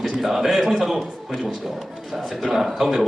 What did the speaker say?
계십니다. 네, 손인사도 보내주고 계시고요. 자, 셋, 둘, 하나 가운데로.